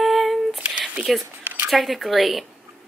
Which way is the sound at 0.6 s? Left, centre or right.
Right.